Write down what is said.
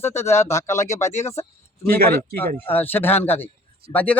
ধাক্কা লাগিয়ে বাদিয়ে গেছে। কি গাড়ি? কি গাড়ি? সে ভ্যান গাড়ি বাদিয়ে।